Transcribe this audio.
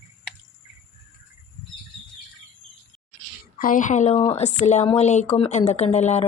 Hi hello അസ്സലാമു അലൈക്കും. എന്തൊക്കെയുണ്ട് എല്ലാവരും?